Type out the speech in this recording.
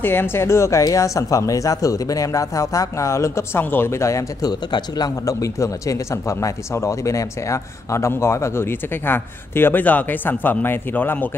Thì em sẽ đưa cái sản phẩm này ra thử. Thì bên em đã thao tác nâng cấp xong rồi, bây giờ em sẽ thử tất cả chức năng hoạt động bình thường ở trên cái sản phẩm này. Thì sau đó thì bên em sẽ đóng gói và gửi đi cho khách hàng. Thì bây giờ cái sản phẩm này thì nó là một cái